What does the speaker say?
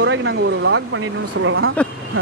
ரூபாய்க்கு நாங்கள் ஒரு vlog பண்ணிட்டோம்னு சொல்லலாம்.